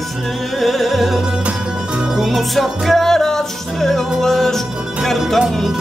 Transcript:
Como o céu quer as estrelas, quero tanto.